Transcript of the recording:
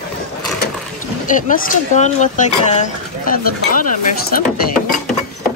It must have gone with like at the bottom or something.